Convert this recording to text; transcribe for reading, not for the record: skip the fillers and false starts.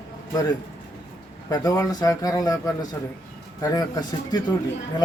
మరి పెద్దవాళ్ళ సహకారం లేకపోయినా సరే తన యొక్క శక్తితోటి.